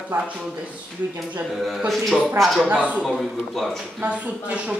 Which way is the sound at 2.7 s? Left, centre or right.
Right.